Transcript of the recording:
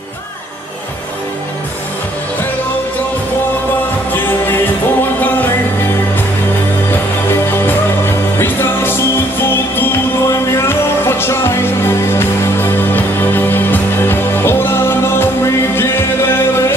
Ero troppo avanti e mi voltai, vista sul futuro e mi affacciai. Ora non mi chiedere.